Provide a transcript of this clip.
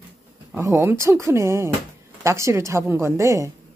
엄청 크네. 낚시를 잡은 건데.